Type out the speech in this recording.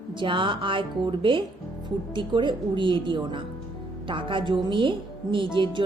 যা আয় করবে ফুর্তি করে উড়িয়ে দিও না, টাকা জমিয়ে নিজের জন্য।